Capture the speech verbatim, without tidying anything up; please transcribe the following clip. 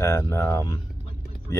And um,